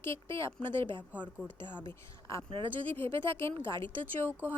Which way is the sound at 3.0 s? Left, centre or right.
Left.